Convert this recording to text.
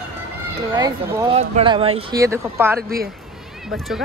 तो गाइस बहुत बड़ा है भाई, ये देखो पार्क भी है बच्चों का।